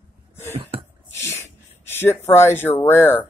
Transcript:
Shit fries, you're rare.